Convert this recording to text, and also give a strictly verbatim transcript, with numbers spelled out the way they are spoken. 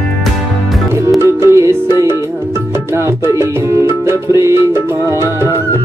ఎందుకు యేసయ్యా నాపై ఇంత ప్రేమ?